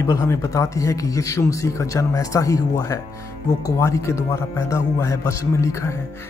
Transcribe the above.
Bible हमें बताती है कि यीशु मसीह का जन्म ऐसा ही हुआ है, वो कुंवारी के द्वारा पैदा हुआ है। वचन में लिखा है।